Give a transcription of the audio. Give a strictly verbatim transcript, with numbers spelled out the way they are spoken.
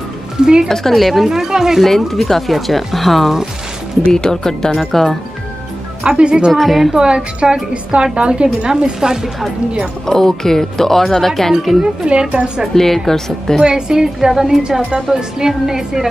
इसका level length भी काफ़ी अच्छा है। हाँ, बीट और कटदाना का आप इसे चाह रहे हैं तो एक्स्ट्रा स्कर्ट डाल के भी ना, मैं स्कर्ट दिखा दूंगी आपको। ओके, तो और ज़्यादा can can layer कर सकते लेयर कर सकते हैं। कोई ऐसे ज़्यादा नहीं चाहता तो इसलिए हमने ऐसे।